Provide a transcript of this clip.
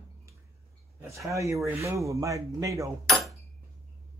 That's how you remove a magneto.